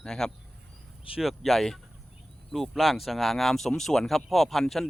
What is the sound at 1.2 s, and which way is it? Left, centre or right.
Speech, centre.